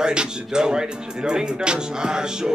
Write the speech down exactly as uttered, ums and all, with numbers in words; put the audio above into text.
Right at your door. Right at your door. And if in person, I show.